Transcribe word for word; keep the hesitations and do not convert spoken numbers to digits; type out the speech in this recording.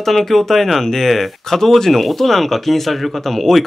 型の筐体なんで、稼働時の音なんか気にされる方も多い。